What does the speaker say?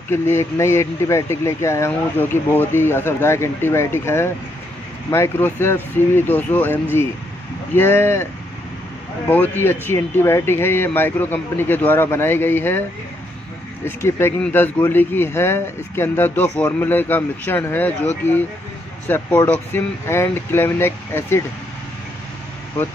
के लिए एक नई एंटीबायोटिक लेके आया हूँ जो कि बहुत ही असरदायक एंटीबायोटिक है, माइक्रोसेफ CV 200 mg। ये बहुत ही अच्छी एंटीबायोटिक है। ये माइक्रो कंपनी के द्वारा बनाई गई है। इसकी पैकिंग 10 गोली की है। इसके अंदर दो फार्मूले का मिश्रण है जो कि सेफपोडॉक्सिम एंड क्लेविनेक एसिड।